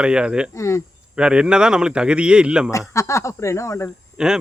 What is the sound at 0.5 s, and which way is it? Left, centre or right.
Speech, left.